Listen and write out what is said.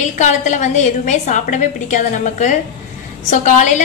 வெயில் காலத்தில் வந்து எதுவுமே சாப்பிடவே பிடிக்காது நமக்கு. ஸோ காலையில்.